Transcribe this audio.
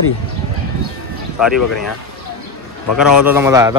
सारी बकरियां। बकरा होता तो मज़ा आया था।